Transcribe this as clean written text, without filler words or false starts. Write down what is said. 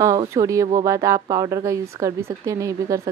छोड़िए वो बात, आप पाउडर का यूज़ कर भी सकते हैं, नहीं भी कर सकते।